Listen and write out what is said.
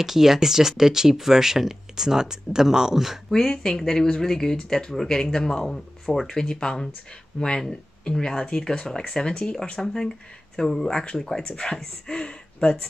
IKEA is just the cheap version. It's not the Malm. We think that it was really good that we were getting the Malm for £20 when in reality it goes for like 70 or something. So we were actually quite surprised. But